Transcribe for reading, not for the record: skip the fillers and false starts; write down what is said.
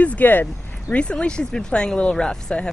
She's good. Recently she's been playing a little rough, so I have